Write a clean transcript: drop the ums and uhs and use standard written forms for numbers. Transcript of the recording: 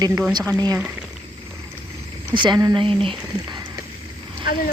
Din doon sa kanya. Kasi ano na yun eh. Ano?